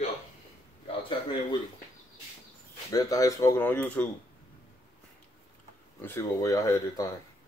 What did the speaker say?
Y'all tap in with me. Best thing smoking on YouTube. Let me see what way I had this thing.